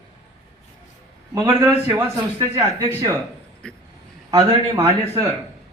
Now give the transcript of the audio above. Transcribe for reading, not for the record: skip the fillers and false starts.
मंगळग्रह सेवा संस्थेचे अध्यक्ष आदरणीय महाले सर.